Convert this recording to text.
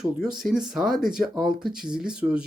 oluyor. Seni sadece altı çizili sözcük.